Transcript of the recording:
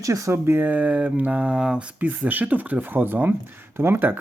Sobie na spis zeszytów, które wchodzą, to mamy tak.